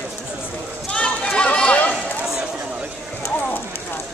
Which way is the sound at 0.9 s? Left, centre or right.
Left.